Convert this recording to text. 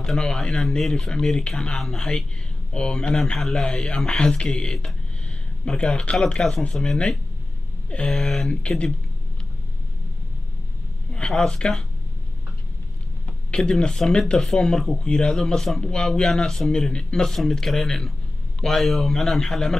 Haddana oo ah inaan Native American aan nahay oo macnaha maxaa lahay ama xaaskayga ay tahay. Marka qaladkaasaan sameynay. Kadib xaaska, kadibna submit the form markuu ku yiraahdo, we are not submitting, ma submit garaynayno, waayo macnaha maxaa lahay.